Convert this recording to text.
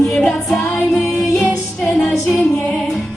Nie wracajmy jeszcze na ziemię.